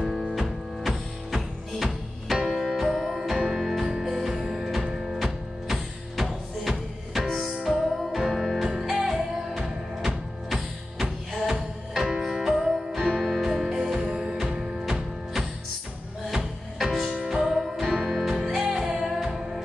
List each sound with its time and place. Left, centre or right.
0.0 s music: centre
0.4 s music: centre
12.9 s music: centre
13.2 s music: centre
17.3 s music: centre
17.8 s music: centre
18.6 s music: centre